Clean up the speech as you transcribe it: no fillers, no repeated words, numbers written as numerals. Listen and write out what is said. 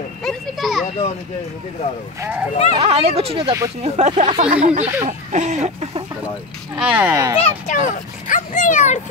नीचे नीचे गिरा दो। हाँ नहीं, कुछ नहीं होता, कुछ नहीं होता।